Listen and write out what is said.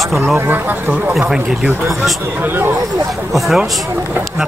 Στο λόγο του Ευαγγελίου του Χριστού. Ο Θεός να